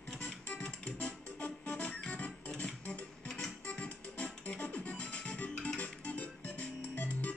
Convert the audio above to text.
(no speech)